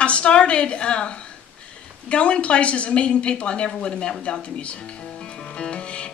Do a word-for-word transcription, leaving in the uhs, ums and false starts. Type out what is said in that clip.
I started uh, going places and meeting people I never would have met without the music.